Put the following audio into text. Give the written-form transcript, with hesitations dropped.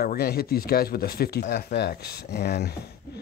We're gonna hit these guys with a 50 FX, and